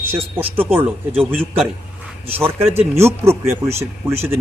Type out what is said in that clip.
সে স্পষ্ট করলো যে অভিযোগকারী যে সরকারের যে নিয়োগ প্রক্রিয়া, পুলিশের যে